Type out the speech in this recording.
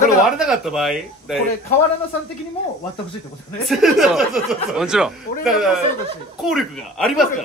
これ割れなかった場合、これ河原さん的にも割ってほしいってことね。そう、もちろん。俺らもそうだし、効力がありますから。